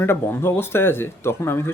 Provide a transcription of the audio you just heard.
এটা বন্ধ অবস্থায় আছে তখন আমি।